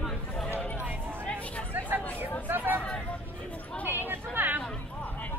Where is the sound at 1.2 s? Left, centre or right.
Left.